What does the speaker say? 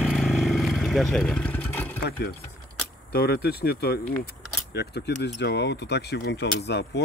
I gaszenie. Tak jest. Teoretycznie to, jak to kiedyś działało, to tak się włączało zapłon.